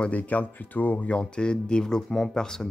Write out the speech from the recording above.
Des cartes plutôt orientées développement personnel.